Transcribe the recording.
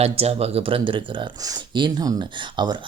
ராஜாவாக பிறந்திருக்கிறார். இன்னொன்று, அவர்